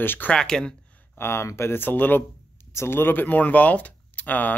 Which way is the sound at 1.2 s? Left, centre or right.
Left.